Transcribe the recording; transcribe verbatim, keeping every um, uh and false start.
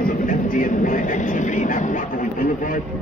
Of F D N Y activity at Rockaway Boulevard.